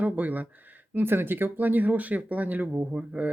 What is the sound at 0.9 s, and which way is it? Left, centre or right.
Speech, right.